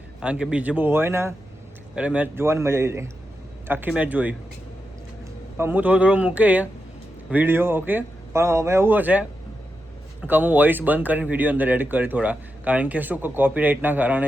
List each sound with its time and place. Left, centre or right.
0.2 s speech: centre
5.5 s speech: centre